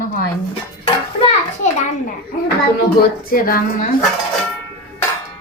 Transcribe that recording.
হয়নি, আছে রান্না। এখনো হচ্ছে রান্না।